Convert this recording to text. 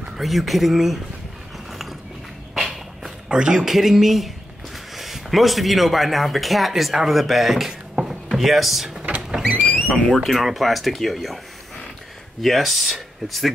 Are you kidding me? Are you kidding me? Most of you know by now, the cat is out of the bag. Yes, I'm working on a plastic yo-yo. Yes, it's the